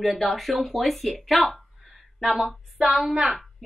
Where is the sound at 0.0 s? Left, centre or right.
Centre.